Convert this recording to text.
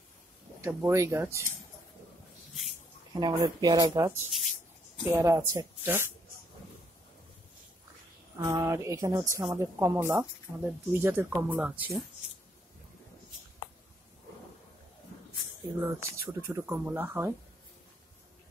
একটা বড়ই গাছ, এখানে আমাদের পেয়ারা গাছ, পেয়ারা আছে একটা। আর এখানে হচ্ছে আমাদের কমলা, আমাদের দুই জাতের কমলা আছে। এগুলো হচ্ছে ছোট ছোট কমলা হয়।